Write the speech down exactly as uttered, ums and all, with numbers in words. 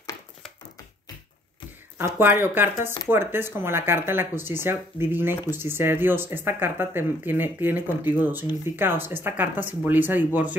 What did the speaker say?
Acuario, cartas fuertes como la carta de la justicia divina y justicia de Dios. Esta carta te, tiene, tiene contigo dos significados. Esta carta simboliza divorcio.